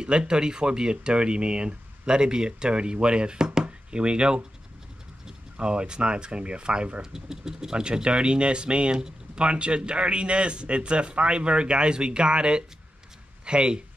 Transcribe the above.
Let 34 be a 30, man. Let it be a 30. What if? Here we go. Oh, it's not. It's going to be a fiver. Bunch of dirtiness, man. Bunch of dirtiness. It's a fiver, guys. We got it. Hey.